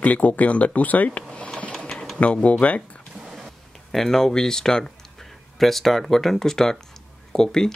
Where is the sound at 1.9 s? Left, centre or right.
Centre.